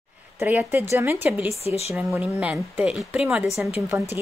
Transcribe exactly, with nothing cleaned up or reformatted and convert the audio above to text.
Tra gli atteggiamenti abilisti che ci vengono in mente, il primo ad esempio.